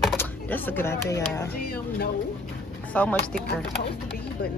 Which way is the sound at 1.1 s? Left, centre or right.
Centre.